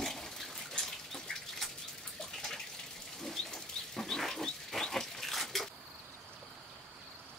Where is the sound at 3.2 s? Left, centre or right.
Centre.